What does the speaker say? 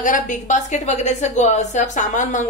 अगर आप big basket वगैरह से सब सामान मंगवा।